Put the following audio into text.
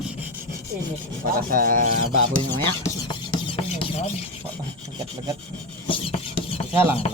Para sa baboy mamaya. Lagat-lagat. Isa lang.